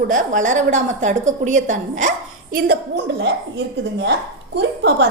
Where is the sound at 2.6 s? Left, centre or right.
Right.